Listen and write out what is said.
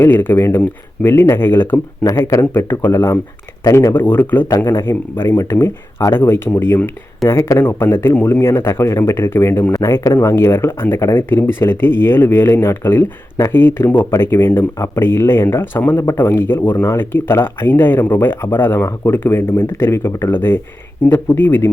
இருக்க வேண்டும். வெள்ளி நகைகளுக்கும் நகைக்கடன் பெற்றுக்கொள்ளலாம். தனிநபர் 1 கிலோ தங்க நகை வரை மட்டுமே அடகு வைக்க முடியும். நகைக்கடன் ஒப்பந்தத்தில் முழுமையான தகவல் இடம்பெற்றிருக்க வேண்டும். நகைக்கடன் வாங்கியவர்கள் அந்த கடனை திரும்பி செலுத்தி 7 வேலை நாட்களில் நகையை திரும்ப ஒப்படைக்க வேண்டும். அப்படி இல்லை என்றால் சம்பந்தப்பட்ட வங்கிகள் ஒரு நாளைக்கு தலா 5000 ரூபாய் அபராதமாக கொடுக்க வேண்டும் என்று தெரிவிக்கப்பட்டுள்ளது. இந்த புதிய விதி.